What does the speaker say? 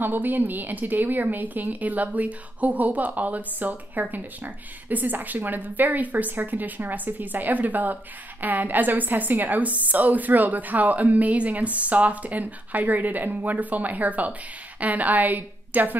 Humblebee and Me, and today we are making a lovely jojoba olive silk hair conditioner. This is actually one of the very first hair conditioner recipes I ever developed, and as I was testing it, I was so thrilled with how amazing and soft and hydrated and wonderful my hair felt. And I definitely